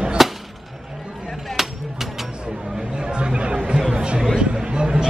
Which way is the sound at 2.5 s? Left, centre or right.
Right.